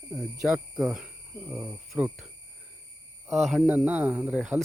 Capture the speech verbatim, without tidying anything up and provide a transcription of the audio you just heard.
Jack fruit, ಆ ಹಣ್ಣನ್ನು ಅಂದರೆ ಹಲಸು.